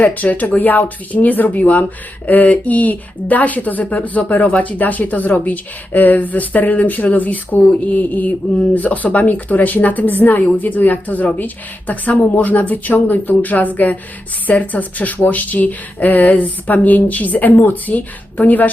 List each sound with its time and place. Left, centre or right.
0.0 s speech: left